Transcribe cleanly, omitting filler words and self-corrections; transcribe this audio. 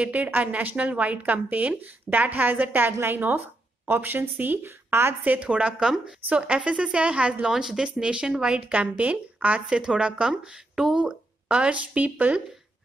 A national wide campaign that has a tagline of option C, आज से थोड़ा कम. So FSSAI has launched this nationwide campaign, आज से थोड़ा कम, to urge people